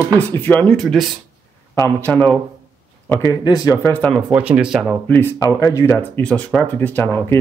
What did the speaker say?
Please, if you are new to this channel, okay, this is your first time of watching this channel, please, I will urge you that you subscribe to this channel, okay?